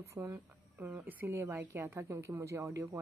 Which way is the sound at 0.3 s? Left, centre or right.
Right.